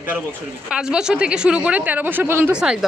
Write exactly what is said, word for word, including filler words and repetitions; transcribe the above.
তেরো বছরের ভিতরে। পাঁচ বছর থেকে শুরু করে তেরো বছর পর্যন্ত সাইজ।